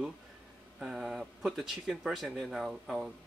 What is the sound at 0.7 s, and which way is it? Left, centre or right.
Speech, centre.